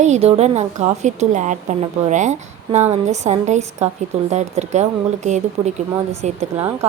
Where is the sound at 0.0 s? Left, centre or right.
Right.